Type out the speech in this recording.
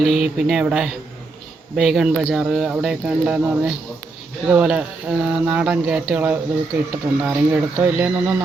പിന്നെ ഇവിടെ ബേഗൺ ബജാറ് അവിടെയൊക്കെ ഉണ്ടെന്ന് പറഞ്ഞ് ഇതുപോലെ നാടൻ ഗേറ്റുകൾ ഇതൊക്കെ ഇട്ടിട്ടുണ്ട്. ആരെങ്കിലും എടുത്തോ ഇല്ലയെന്നൊന്നും.